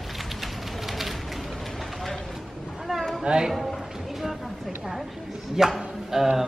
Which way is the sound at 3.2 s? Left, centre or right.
Right.